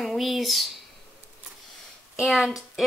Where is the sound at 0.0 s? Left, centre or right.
Centre.